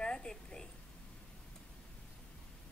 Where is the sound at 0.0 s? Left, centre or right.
Centre.